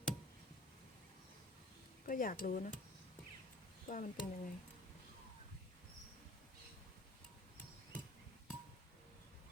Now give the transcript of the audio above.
ก็อยากรู้นะ ว่ามันเป็นยังไง